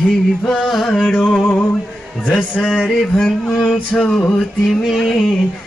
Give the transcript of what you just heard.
बढौँ जसरी भन्छौ तिमी।